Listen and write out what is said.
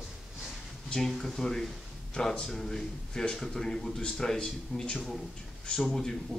Деньги, которые тратим, вещь, которую не буду строить, ничего лучше. Все будет.